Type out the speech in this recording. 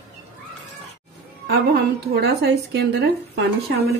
अब हम थोड़ा सा इसके अंदर पानी शामिल।